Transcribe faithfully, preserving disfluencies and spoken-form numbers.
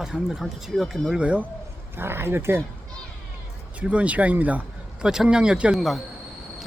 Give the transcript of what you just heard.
사람들 함께 즐겁게 놀고요. 다 이렇게 즐거운 시간입니다. 또 청량역결공간.